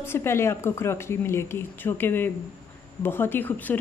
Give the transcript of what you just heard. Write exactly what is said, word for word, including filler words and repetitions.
सबसे पहले आपको क्रॉकरी मिलेगी जो कि बहुत ही खूबसूरत।